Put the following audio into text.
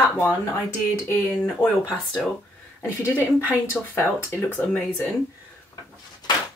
That one I did in oil pastel, and if you did it in paint or felt, it looks amazing.